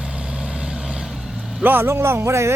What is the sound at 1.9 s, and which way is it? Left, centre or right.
Speech, right.